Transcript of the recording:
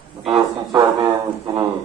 BAC chairman chini.